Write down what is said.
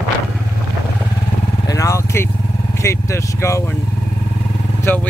And I'll keep this going till we